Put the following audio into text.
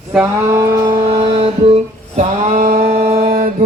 Sādhu, sādhu.